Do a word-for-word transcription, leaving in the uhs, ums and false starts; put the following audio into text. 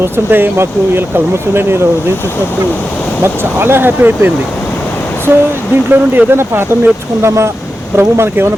చూస్తుంటే మాకు వీళ్ళ కల్మషులైన వీళ్ళ హృదయం చూసినప్పుడు మాకు చాలా హ్యాపీ అయిపోయింది. సో దీంట్లో నుండి ఏదైనా పాఠం నేర్చుకుందామా, ప్రభు మనకి ఏమైనా.